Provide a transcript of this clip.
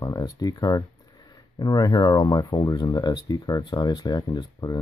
On SD card. And right here are all my folders in the SD card, so obviously I can just put it